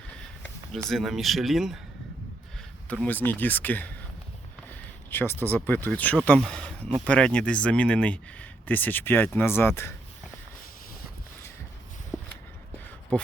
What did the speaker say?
Резина Michelin. Тормозні диски. Часто запитують, що там. Ну, передній десь замінений тисяч 5 назад. По